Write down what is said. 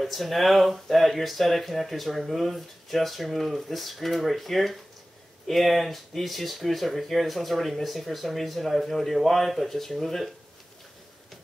So now that your SATA connectors are removed, just remove this screw right here and these two screws over here. This one's already missing for some reason. I have no idea why, but just remove it.